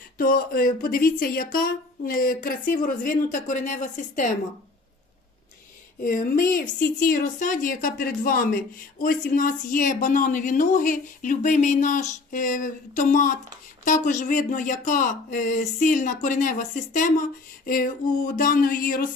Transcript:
То подивіться, яка красиво розвинута коренева система. Ми всі ці розсаді, яка перед вами, ось в нас є бананові ноги, любимий наш томат. Також видно, яка сильна коренева система у даної розсади.